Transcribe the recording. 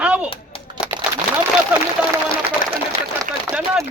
ನಾವು ನಮ್ಮ ಸಂವಿಧಾನವನ್ನ ಪಡ್ಕೊಂಡಿರ್ತಕ್ಕಂಥ ಜನ.